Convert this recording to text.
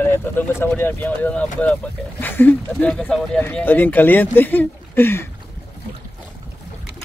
Esto tengo que saborear bien, ahorita no puedo porque tengo que saborear bien. Está bien caliente.